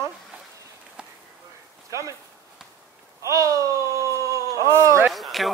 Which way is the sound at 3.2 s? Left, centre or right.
Right.